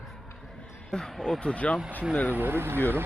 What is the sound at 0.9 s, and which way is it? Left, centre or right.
Speech, centre.